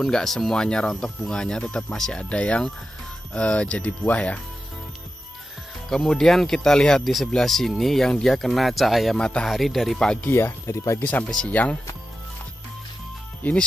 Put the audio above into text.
Nggak semuanya rontok bunganya, tetap masih ada yang jadi buah ya. Kemudian kita lihat di sebelah sini yang dia kena cahaya matahari dari pagi ya, dari pagi sampai siang. Ini.